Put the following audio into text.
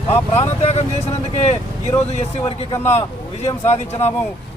ఆ ప్రాణత్యాగం చేసినందుకే ఈరోజు ఎస్సీ వర్గీకరణ విజయం సాధించినాము.